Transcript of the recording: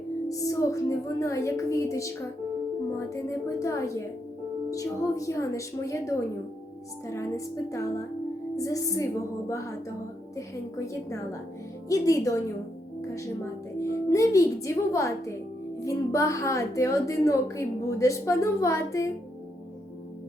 Сохне вона, як квіточка, мати не питає, чого в'янеш, моя доню? Стара не спитала, за сивого багатого тихенько єднала. Іди, доню, каже мати, не вік дівувати. Він багатий, одинокий, будеш панувати.